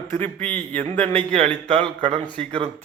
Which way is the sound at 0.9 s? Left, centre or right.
Right.